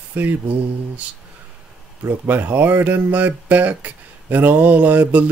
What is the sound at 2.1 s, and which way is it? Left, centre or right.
Speech, right.